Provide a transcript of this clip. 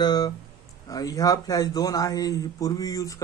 ह्या फ्लॅश दोन आहे, ही पूर्वी यूज.